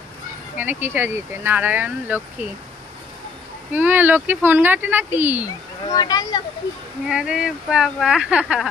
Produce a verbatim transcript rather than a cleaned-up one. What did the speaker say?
এখানে কি সাজিয়েছে? নারায়ণ লক্ষ্মী। হুম, লক্ষ্মী ফোন ঘাটে নাকি? মডার্ন লক্ষ্মী। আরে বাবা।